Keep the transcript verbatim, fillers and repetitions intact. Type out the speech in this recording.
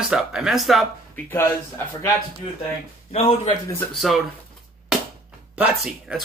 Messed up. I messed up because I forgot to do a thing. You know who directed this episode? Putsy. That's